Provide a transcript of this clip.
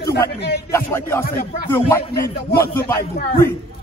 The white man. That's why they are saying the white man was the Bible. Read.